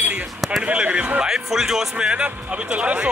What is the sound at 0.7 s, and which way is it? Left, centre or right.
Speech, right.